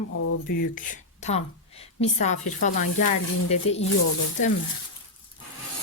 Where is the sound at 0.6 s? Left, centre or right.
Left.